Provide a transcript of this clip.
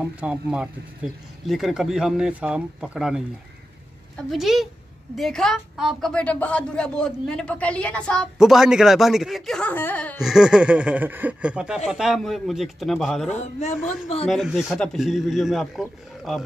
हम सांप मार देते थे, लेकिन कभी हमने सांप पकड़ा नहीं है। अब्बू जी, देखा, आपका बेटा बहादुर है बहुत। मैंने पकड़ लिया ना सांप। वो बाहर निकला है, बाहर निकला। ये कहाँ है? पता है मुझे कितना बहादुर हो। मैं बहुत बहादुर। मैंने देखा था पिछली वीडियो में आपको, आप।